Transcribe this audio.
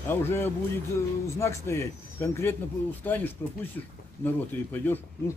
А уже будет знак стоять, конкретно встанешь, пропустишь народ и пойдешь. Ну,